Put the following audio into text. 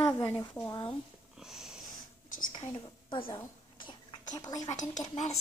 Have any for him, which is kind of a buzzo. I can't believe I didn't get a medicine.